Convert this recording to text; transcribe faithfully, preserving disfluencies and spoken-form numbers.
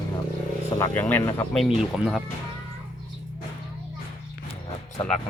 ครับสลักอย่างแน่นนะครับ ไม่มีหลวมนะครับ นะครับ สลัก